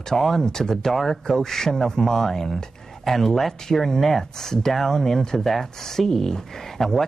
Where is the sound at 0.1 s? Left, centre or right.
Centre.